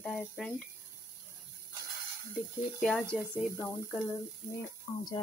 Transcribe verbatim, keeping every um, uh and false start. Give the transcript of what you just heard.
है फ्रेंड। देखिए प्याज जैसे ही ब्राउन कलर में आ जाए।